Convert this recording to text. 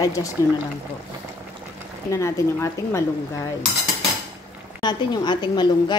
Adjust nyo na lang po. Na natin yung ating malunggay. Natin yung ating malunggay.